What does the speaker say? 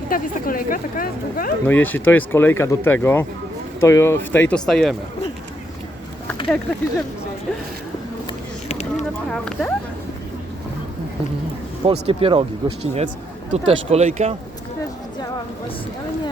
I tak jest ta kolejka taka długa? No jeśli to jest kolejka do tego, to w tej to stajemy. Jak najszybciej. Nie, naprawdę? Polskie pierogi, gościniec. Tu też kolejka. Też widziałam właśnie, ale nie.